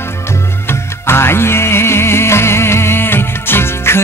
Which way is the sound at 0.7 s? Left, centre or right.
Left.